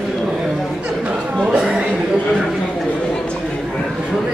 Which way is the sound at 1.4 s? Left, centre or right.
Right.